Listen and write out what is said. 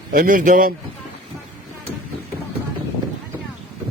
Emir devam.